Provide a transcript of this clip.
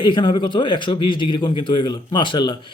এখানে হবে কত? 120 ডিগ্রি কোণ কিন্তু হয়ে গেল, মাশাআল্লাহ।